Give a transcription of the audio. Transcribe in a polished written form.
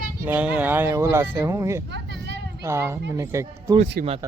ને અહીંયા ઓલા છે, શું છે આ, મને કંઈક તુલસી માતા.